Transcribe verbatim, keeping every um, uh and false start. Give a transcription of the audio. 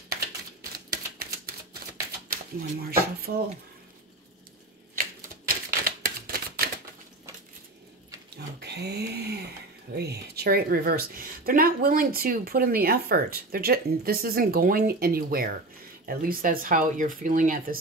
One more shuffle. Okay. Chariot in reverse. They're not willing to put in the effort. They're just, this isn't going anywhere. At least that's how you're feeling at this